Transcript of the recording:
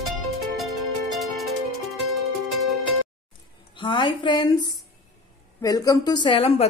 Hi friends, welcome to Salem.